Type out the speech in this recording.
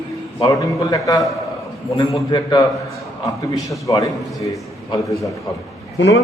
ভালো টিম করলে একটা মনের মধ্যে একটা আত্মবিশ্বাস বাড়ে যে ভালো রেজাল্ট হবে।